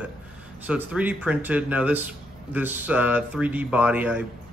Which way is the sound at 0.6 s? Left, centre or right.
Centre.